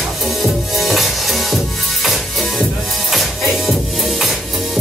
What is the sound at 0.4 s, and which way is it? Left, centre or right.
Music, centre.